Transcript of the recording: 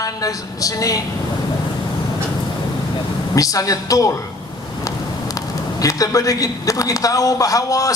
Dari sini. Misalnya tol. Kita diberitahu bahawa.